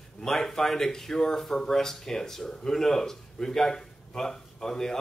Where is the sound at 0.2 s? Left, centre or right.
Centre.